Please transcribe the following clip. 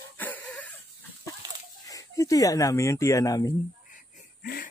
Yung tiya namin, yung tiya namin.